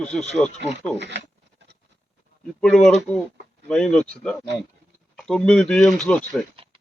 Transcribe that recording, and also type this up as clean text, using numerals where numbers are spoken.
వచ్చుకుంటూ ఇప్పటి వరకు 9 వచ్చిందా? 9 టీఎంసీలు వచ్చినాయి.